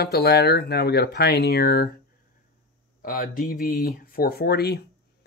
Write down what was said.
Up the ladder, now we got a Pioneer DV440.